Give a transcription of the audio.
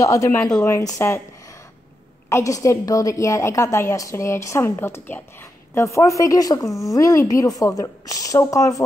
The other Mandalorian set, I just didn't build it yet. I got that yesterday. I just haven't built it yet. The four figures look really beautiful. They're so colorful.